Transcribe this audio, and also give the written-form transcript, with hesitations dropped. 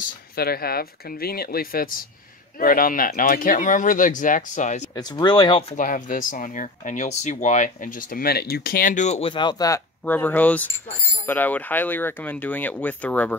That I have conveniently fits right on that. Now, I can't remember the exact size. It's really helpful to have this on here, and you'll see why in just a minute. You can do it without that rubber hose, but I would highly recommend doing it with the rubber.